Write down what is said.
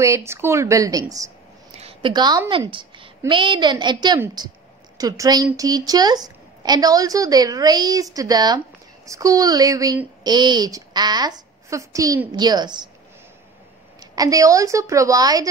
School buildings. The government made an attempt to train teachers and also they raised the school leaving age as 15 years. And they also provided